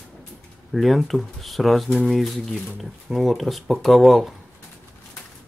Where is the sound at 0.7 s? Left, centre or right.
Centre.